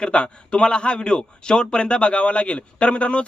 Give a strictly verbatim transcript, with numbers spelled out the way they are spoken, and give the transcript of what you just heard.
करता तुम्हाला हा व्हिडिओ शेवटपर्यंत बघावा लागेल. तर मित्रांनो.